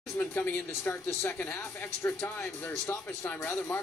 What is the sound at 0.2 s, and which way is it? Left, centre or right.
Speech, left.